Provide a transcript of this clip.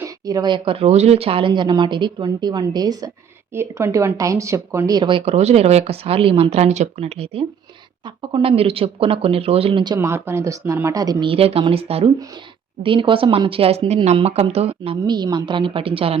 21 రోజుల ఛాలెంజ్ అన్నమాట ఇది. 21 డేస్ 21 టైమ్స్ చెప్పుకోండి. 21 రోజులు 21 సార్లు ఈ మంత్రాన్ని చెప్పుకున్నట్లయితే తప్పకుండా మీరు చెప్పుకున్న కొన్ని రోజుల నుంచే మార్పు అనేది వస్తుందన్నమాట. అది మీరే గమనిస్తారు. దీనికోసం మనం చేయాల్సింది నమ్మకంతో నమ్మి ఈ మంత్రాన్ని పఠించాలన్నమాట.